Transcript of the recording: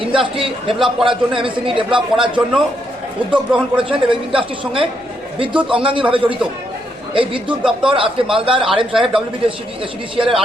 Industry develop করার জন্য, MSME develop করার জন্য উদ্যোগ গ্রহণ করেছেন এবং ইন্ডাস্ট্রির সঙ্গে বিদ্যুৎ অঙ্গাঙ্গিভাবে জড়িত। এই বিদ্যুৎ দপ্তর আজকে মালদার RM সাহেব, WBSEDCL এর।